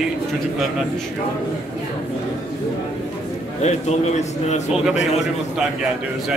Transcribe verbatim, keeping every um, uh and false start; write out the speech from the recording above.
Çocuklarına düşüyor. Evet Tolga Bey, siz neler Tolga Bey Hollywood'dan geldi özel.